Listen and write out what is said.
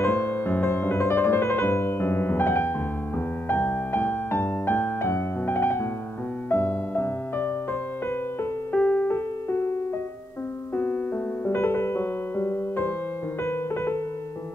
(no speech)